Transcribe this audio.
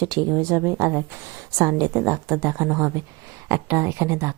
ঠিক হয়ে যাবে। আর এক সানডেতে ডাক্তার দেখানো হবে। একটা এখানে।